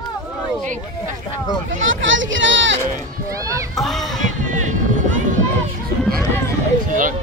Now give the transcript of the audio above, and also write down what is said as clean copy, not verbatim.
Come on, Kylie, get up!